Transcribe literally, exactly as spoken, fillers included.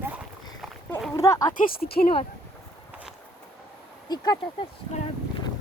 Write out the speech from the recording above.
Burada ateş dikeni var. Dikkat, ateş çıkar abi.